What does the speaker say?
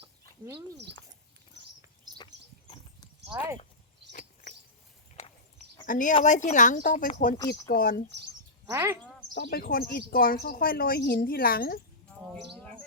ไป อันนี้เอาไว้ที่หลังต้องไปขนอิฐก่อน ฮะ ต้องไปขนอิฐก่อนค่อยๆโรยหินทีหลัง